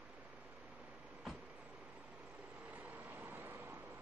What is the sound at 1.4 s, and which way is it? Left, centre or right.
Vehicle, centre.